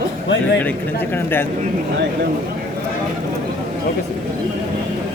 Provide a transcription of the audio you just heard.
ఇక్కడ నుంచి ఇక్కడ. Okay sir.